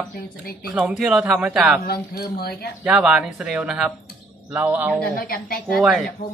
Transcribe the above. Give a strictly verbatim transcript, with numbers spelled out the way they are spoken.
ขนมที่เราทำมาจาก หญ้าหวานอิสราเอลนะครับ เราเอากล้วย